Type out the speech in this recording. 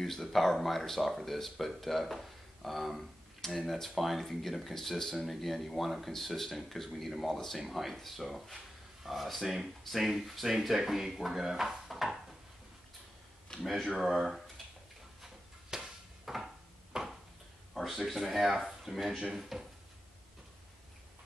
Use the power miter saw for this, but and that's fine if you can get them consistent. Again, you want them consistent because we need them all the same height. So same technique. We're gonna measure our 6.5 dimension.